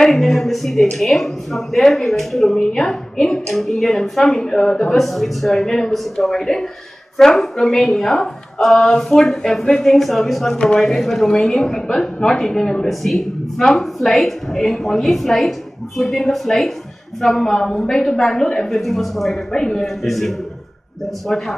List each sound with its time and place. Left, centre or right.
0.0 s a woman's voice: centre
10.5 s a woman's voice: centre
18.8 s a woman's voice: centre